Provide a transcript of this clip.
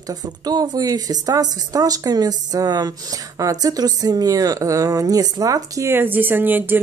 Это фруктовые, фиста с фисташками, с цитрусами, не сладкие. Здесь они отдельно.